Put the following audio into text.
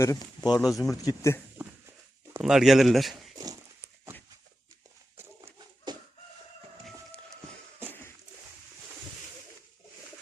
Bu arada Zümrüt gitti. Bunlar gelirler.